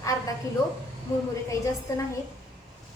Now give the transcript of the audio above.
अर्धा किलो मुरमुरे, काही जास्त नाहीत.